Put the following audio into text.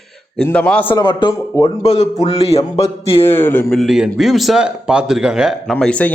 இந்த மாதத்தில் மட்டும் 9.87 மில்லியன் வியூஸை பார்த்துருக்காங்க நம்ம இசை.